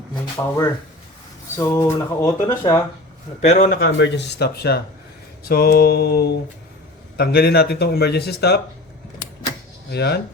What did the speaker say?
Main power. So, naka-auto na siya, pero naka-emergency stop siya. So, tanggalin natin tong emergency stop. Ayan.